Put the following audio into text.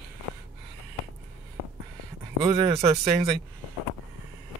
Goes there and starts saying, like,